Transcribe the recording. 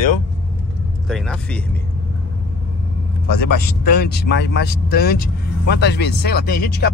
Entendeu? Treinar firme. Fazer bastante, mas bastante. Quantas vezes? Sei lá, tem gente que